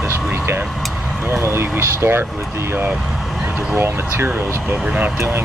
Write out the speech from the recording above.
This weekend. Normally we start with the raw materials, but we're not doing